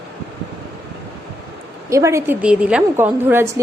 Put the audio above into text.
এবার এতে দিয়ে দিলাম গন্ধরাজ।